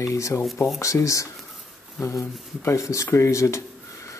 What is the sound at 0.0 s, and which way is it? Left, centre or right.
Speech, left.